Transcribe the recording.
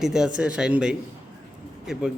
আছে শাহিন ভাই। এরপর।